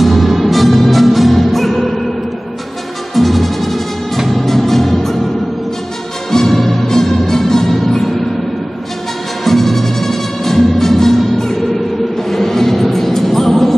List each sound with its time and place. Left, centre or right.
0.0 s music: centre
3.2 s music: centre
6.3 s music: centre
9.4 s music: centre